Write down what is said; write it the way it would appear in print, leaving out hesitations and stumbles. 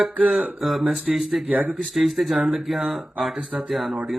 تک میں سٹیج تے گیا، کیونکہ سٹیج تے جان لگیاں آرٹسٹ دا دھیان آڈینس۔